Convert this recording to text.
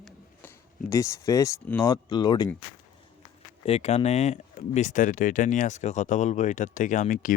This page not loading. এখানে বিস্তারিত এটা নিয়ে আজকে কথা বলবো। এটার থেকে আমি কি।